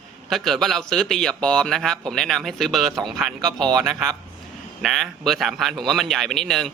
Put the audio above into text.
ถ้าเกิดว่าเราซื้อตีเหยื่อปลอมนะครับ ผมแนะนำให้ซื้อเบอร์ 2,000 ก็พอนะครับ นะเบอร์ 3,000 ผมว่ามันใหญ่ไปนิดนึง